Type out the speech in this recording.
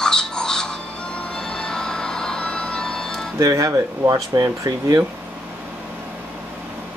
There you have it, Watchman preview.